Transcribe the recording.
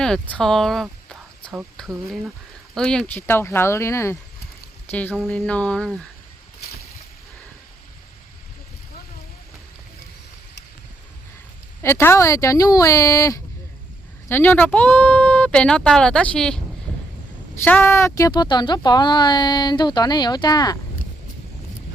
Cho thử đi nó ơi nhưng chỉ tao lỡ đi nè chỉ dùng đi nó. Ê thao ê cho nhu ê cho nhu đó bố bên nó tao là ta chỉ sa kia bao tòn cho bỏ nó đâu tòn này yếu cha.